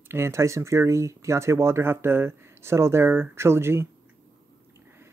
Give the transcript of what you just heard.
And Tyson Fury, Deontay Wilder have to settle their trilogy.